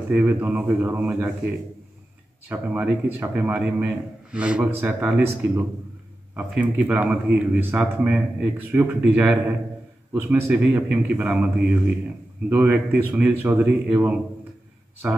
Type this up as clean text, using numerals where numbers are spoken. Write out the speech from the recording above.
हुए दोनों के घरों में जाके छापेमारी की। छापेमारी में लगभग 47 किलो अफीम की बरामदगी हुई। साथ में एक स्विफ्ट डिजायर है, उसमें से भी अफीम की बरामदगी हुई है। दो व्यक्ति सुनील चौधरी एवं।